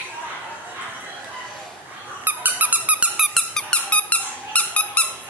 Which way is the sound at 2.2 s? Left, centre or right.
Right.